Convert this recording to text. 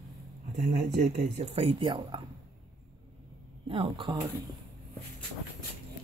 啊，那这个就飞掉了。那有可能。